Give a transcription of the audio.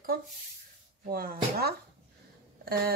Voilà.